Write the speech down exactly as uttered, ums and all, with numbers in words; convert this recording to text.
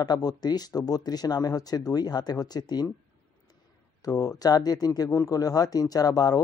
আটা বত্রিশ, তো বত্রিশে নামে হচ্ছে দুই, হাতে হচ্ছে তিন। তো চার দিয়ে তিনকে গুণ করলে হয় তিন চারা বারো।